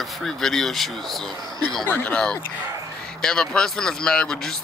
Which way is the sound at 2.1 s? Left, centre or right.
Centre.